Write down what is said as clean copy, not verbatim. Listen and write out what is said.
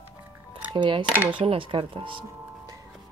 Para que veáis cómo son las cartas.